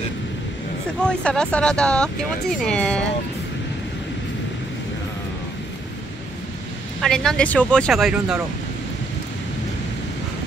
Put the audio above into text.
すごいサラサラだ。気持ちいいね。あれ、なんで消防車がいるんだろう。